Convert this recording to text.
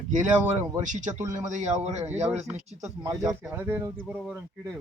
गेल्या वर्षीच्या तुलनेमध्ये यावेळेस निश्चितच माल जास्त. हळदही नव्हती बरोबर आणि किडे.